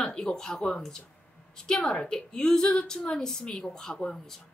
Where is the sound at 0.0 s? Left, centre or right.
Centre.